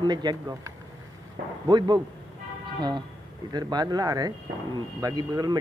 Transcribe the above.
में जग गओ। वही बहू। हाँ। इधर बादल आ रहे, बाकी बगल में।